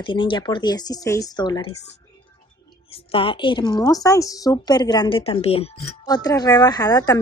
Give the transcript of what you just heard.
Tienen ya por $16. Está hermosa y súper grande también. Otra rebajada también.